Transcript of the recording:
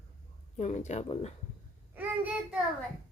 আমি যাব না। যেতে হবে।